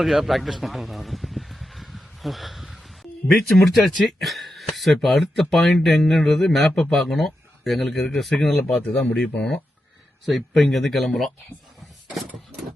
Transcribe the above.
Practice பண்ணுறோம். நான் beach முடிச்சாச்சு. ஸோ இப்போ அடுத்த பாயிண்ட் எங்கன்றது மேப்பை பார்க்கணும். எங்களுக்கு இருக்கிற சிக்னலை பார்த்து தான் முடிவு பண்ணணும். ஸோ இப்போ இங்கேருந்து கிளம்புறோம்.